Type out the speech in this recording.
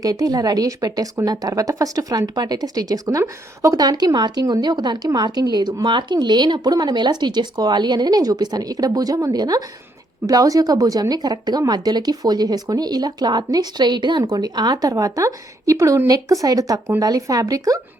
అయితే ఇలా రెడీ చేసి పెట్టేసుకున్న తర్వాత first front part అయితే స్టిచ్ చేసుకుందాం. ఒకదానికి మార్కింగ్ ఉంది, ఒకదానికి మార్కింగ్ లేదు. మార్కింగ్ లేనప్పుడు మనం ఎలా స్టిచ్ చేసుకోవాలి అనేది నేను చూపిస్తాను. ఇక్కడ భుజం ఉంది కదా, బ్లౌజ్ యొక్క భుజంని కరెక్ట్గా మధ్యలోకి ఫోల్డ్ చేసేసుకొని ఇలా క్లాత్ని స్ట్రైట్గా అనుకోండి. ఆ తర్వాత ఇప్పుడు నెక్ సైడ్ తక్కువ ఉండాలి ఫ్యాబ్రిక్.